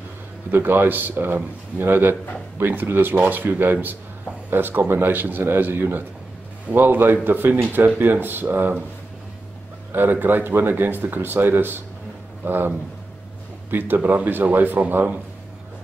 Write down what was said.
The guys, that went through this last few games as combinations and as a unit. Well, the defending champions had a great win against the Crusaders, beat the Brumbies away from home.